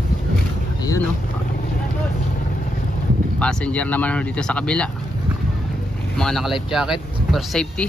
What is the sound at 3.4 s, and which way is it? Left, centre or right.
Speech, centre.